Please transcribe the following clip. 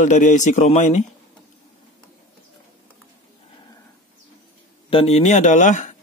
Dari IC Chroma ini. Dan ini adalah